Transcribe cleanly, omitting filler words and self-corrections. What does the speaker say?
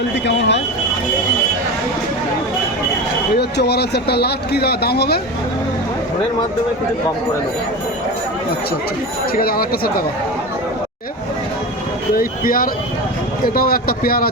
Quality কেমন হয়। এই হচ্ছে ওভারঅল সেটটা। লাস্ট কি দাম হবে? ফোনের মাধ্যমে কিছু কম করে দেবো। আচ্ছা, ঠিক আছে। আর একটা সেট দেখো। তো এই পেয়ার, এটাও একটা পেয়ার।